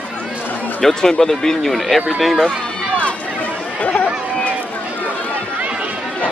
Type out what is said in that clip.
Your twin brother beating you in everything, bro.